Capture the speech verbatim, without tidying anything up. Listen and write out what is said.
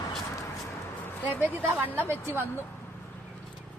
രമേജിതാ വണ്ണം വെച്ച് വന്നു.